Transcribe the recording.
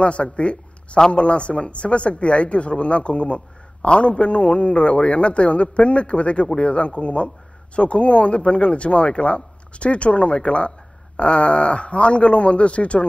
சக்தி, சாம்பல்லாம் சிவன், சிவசக்தி ஐக்கிய சுரூபம் தான் குங்குமம். ஆணும் பெண்ணும் ஒன்ற ஒரு எண்ணத்தை வந்து பெண்ணுக்கு விதைக்கக்கூடியது தான் குங்குமம். ஸோ குங்குமம் வந்து பெண்கள் நிச்சயமாக வைக்கலாம். ஸ்ரீசூரணம் வைக்கலாம். ஆண்களும் வந்து ஸ்ரீசூரணம்.